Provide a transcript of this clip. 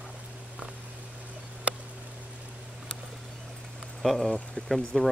Uh-oh, here comes the